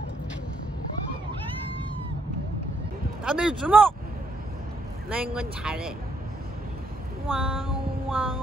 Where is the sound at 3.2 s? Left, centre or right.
Centre.